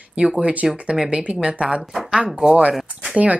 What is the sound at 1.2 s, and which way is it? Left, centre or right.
Speech, right.